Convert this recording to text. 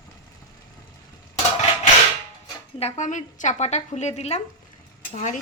দেখো আমি চাপাটা খুলে দিলাম। ভারী।